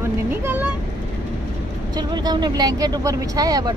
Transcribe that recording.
नहीं निकाला। चुलबुल का हमने ब्लैंकेट ऊपर बिछाया, बट।